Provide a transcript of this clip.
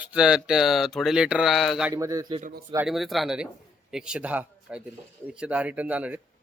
थोडे लेटर गाडीमध्ये, letter box गाडीमध्येच राहणार आहे. 110 काहीतरी, 110 रिटर्न जाणार आहे.